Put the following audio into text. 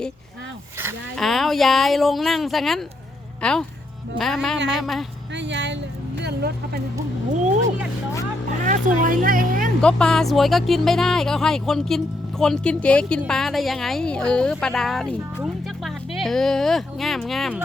อ้าวยาย อ้าวยายลงนั่งซะงั้น เอามามามามา ให้ยายเลื่อนรถเข้าไปในห้องโอ้โหปลาสวยนะเอ็น ก็ปลาสวยก็กินไม่ได้ก็ให้คนกินคนกินเจกินปลาได้ยังไง เออปลาดานี่ ถุงจักบาทเด้ เออ งามงาม